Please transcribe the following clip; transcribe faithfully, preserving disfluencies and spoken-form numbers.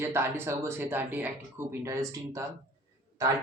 যে তালটি শেখাবো সেই তালটি একটি খুব ইন্টারেস্টিং তাল। তাল।